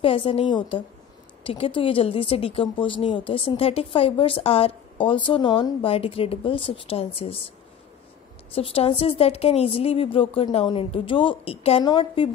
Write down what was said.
पे ऐसा नहीं होता, ठीक है, तो ये जल्दी से डिकम्पोज नहीं होता है। Synthetic fibres are also non biodegradable substances, substances that can easily be broken down into, जो can not be.